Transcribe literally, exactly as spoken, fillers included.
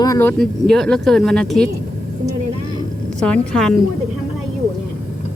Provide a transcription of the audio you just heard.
ว่ารถเยอะเหลือเกินวันอาทิตย์ ซินเดอเรลล่า ซ้อนคัน มัวแต่ทำอะไรอยู่เนี่ย